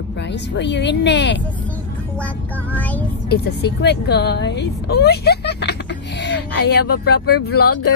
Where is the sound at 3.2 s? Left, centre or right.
Left.